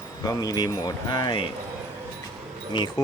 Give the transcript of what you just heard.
ก็มีรีโมทให้ มีคู่